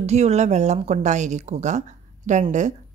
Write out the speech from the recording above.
ശുദ്ധിയുള്ള വെള്ളം കൊണ്ടായിരിക്കുക. 2.